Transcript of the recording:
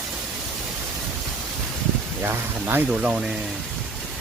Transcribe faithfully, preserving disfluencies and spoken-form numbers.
야, 많이도 올라오네.